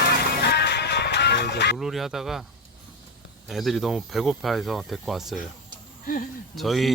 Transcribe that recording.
네, 이제 물놀이 하다가 애들이 너무 배고파해서 데리고 왔어요. 저희.